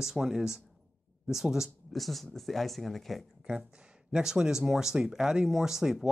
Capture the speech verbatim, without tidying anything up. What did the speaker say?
This one is, this will just, this is the icing on the cake, okay? Next one is more sleep. Adding more sleep.